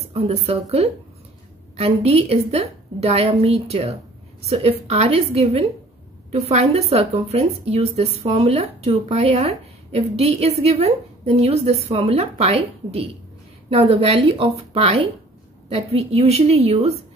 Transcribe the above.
On the circle, and d is the diameter. So if r is given, to find the circumference, use this formula 2 pi r. If d is given, then use this formula pi d. Now the value of pi that we usually use.